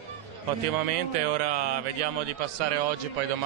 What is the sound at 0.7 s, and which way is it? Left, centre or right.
A man's voice, right.